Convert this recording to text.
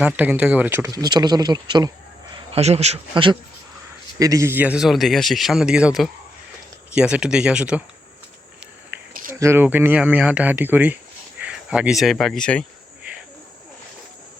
ঘাটটা কিন্তু একেবারে ছোটো। চলো চলো চলো চলো, আসো আসো আসো। এদিকে কি আছে চলো দেখে আসি। সামনের দিকে যাও তো, কি আছে একটু দেখে আসো তো। চলো ওকে নিয়ে আমি হাঁটাহাঁটি করি, আগিচাই বাগিচাই।